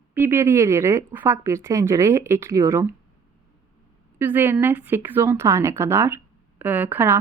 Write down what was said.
Biberiyeleri ufak bir tencereye ekliyorum. Üzerine 8-10 tane kadar karanfil.